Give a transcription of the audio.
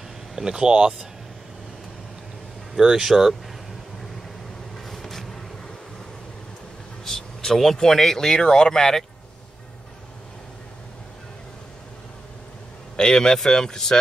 And the cloth, very sharp. It's a 1.8 liter automatic. AM/FM cassette.